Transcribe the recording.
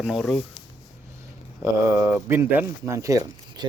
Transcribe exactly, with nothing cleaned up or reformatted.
ஒரு பின்டன் நான் செய்கிறேன். சரி.